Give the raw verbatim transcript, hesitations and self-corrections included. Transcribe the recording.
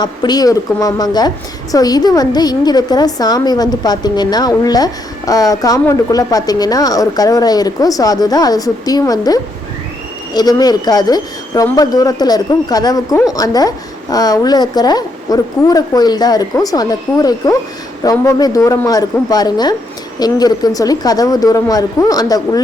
அப்படியே இருக்குமாமாங்க. ஸோ இது வந்து இங்கே இருக்கிற சாமி வந்து பார்த்திங்கன்னா உள்ள காம்பவுண்டுக்குள்ளே பார்த்தீங்கன்னா ஒரு கருவறை இருக்கும். ஸோ அதுதான். அதை சுற்றியும் வந்து எதுவுமே இருக்காது, ரொம்ப தூரத்தில் இருக்கும். கதவுக்கும் அந்த உள்ளே இருக்கிற ஒரு கூரை கோயில் தான் இருக்கும். ஸோ அந்த கூரைக்கும் ரொம்பவுமே தூரமாக இருக்கும். பாருங்கள் எங்கே இருக்குன்னு சொல்லி கதவு தூரமாக இருக்கும். அந்த உள்ள.